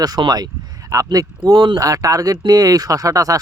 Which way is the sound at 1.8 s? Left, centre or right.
Right.